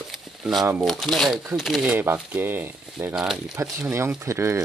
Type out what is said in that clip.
뭐 카메라의 크기에 맞게 내가 이 파티션의 형태를